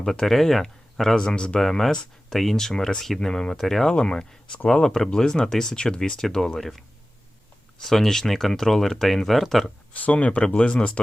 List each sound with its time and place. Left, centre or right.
0.0 s speech: centre
3.9 s speech: centre
6.0 s speech: centre
9.9 s speech: left